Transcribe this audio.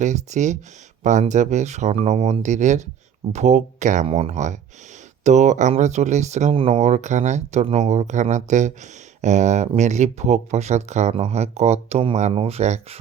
এসেছি পাঞ্জাবের স্বর্ণ মন্দিরের ভোগ কেমন হয়। তো আমরা চলে এসেছিলাম নগরখানায়। তো নগরখানাতে মেনলি ভোগ প্রসাদ খাওয়ানো হয়। কত মানুষ, 100।